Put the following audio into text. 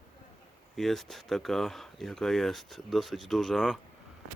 Jest taka, jaka jest, dosyć duża.